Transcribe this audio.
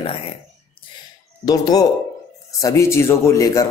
है। दोस्तों, सभी चीज़ों को लेकर।